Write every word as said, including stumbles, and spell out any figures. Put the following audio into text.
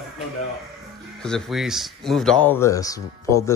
No doubt. Because if we moved all this, pulled this.